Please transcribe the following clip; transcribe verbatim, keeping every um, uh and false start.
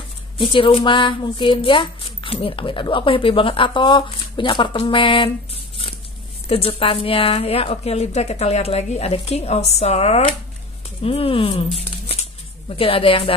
Nyicil rumah mungkin ya. Amin, amin. Aduh, aku happy banget. Atau punya apartemen kejutannya ya. Oke, Libra, kita lihat lagi ada King of Swords. Hmm. Mungkin ada yang.